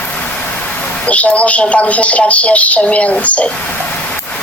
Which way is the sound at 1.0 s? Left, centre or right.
Left.